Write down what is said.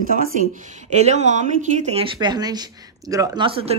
Então, assim, ele é um homem que tem as pernas grossas. Nossa, eu tô